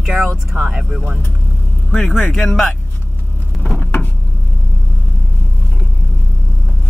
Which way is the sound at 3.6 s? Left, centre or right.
Left.